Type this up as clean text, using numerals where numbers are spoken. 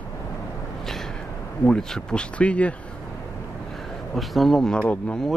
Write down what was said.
Улицы пустые. В основном народ на море.